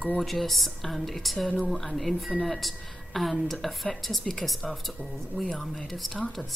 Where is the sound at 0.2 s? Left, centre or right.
Centre.